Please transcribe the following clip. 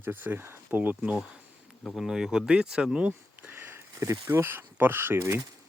Це полотно, воно і годиться, ну, кріпеж паршивий.